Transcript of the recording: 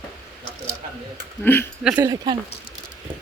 รับแต่ละขั้นเลย แล้วแต่ละขั้น